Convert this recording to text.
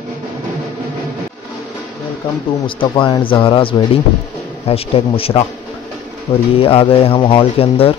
Welcome to Mustafa and Zahra's wedding, #Mushra। और ये आ गए हम हॉल के अंदर।